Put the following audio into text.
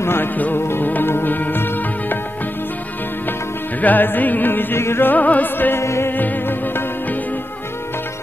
མ་ཁྱོ། ར་ཟིང་ཞིག་རོས་ཏེ།